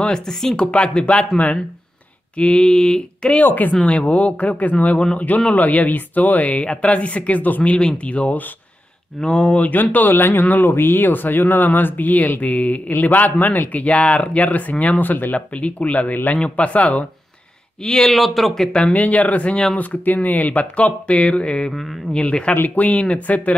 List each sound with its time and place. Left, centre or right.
0.0 s speech: centre
0.7 s speech: left
3.8 s speech: left
7.7 s speech: left
9.6 s speech: left
10.4 s speech: left
12.9 s a man's voice: left
15.3 s speech: left
17.8 s speech: centre
18.1 s a man's voice: centre
18.7 s speech: left
18.9 s speech: left